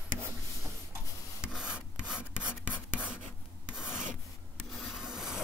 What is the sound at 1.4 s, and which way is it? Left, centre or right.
Rub, centre.